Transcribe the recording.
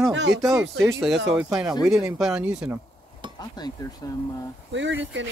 No, get those. Seriously, that's what we plan on. We didn't even plan on using them. I think there's some. We were just going to.